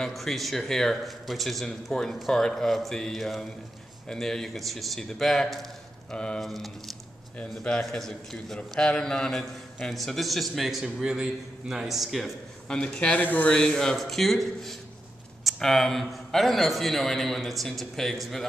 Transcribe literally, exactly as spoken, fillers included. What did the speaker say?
Don't crease your hair, which is an important part of the, um, and there you can just see the back. Um, and the back has a cute little pattern on it. And so this just makes a really nice gift. On the category of cute, um, I don't know if you know anyone that's into pigs, but